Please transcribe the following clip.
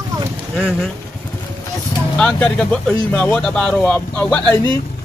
An kadi ka goɗɗo yiima woɗa ɓaarowo, a waɗay ni.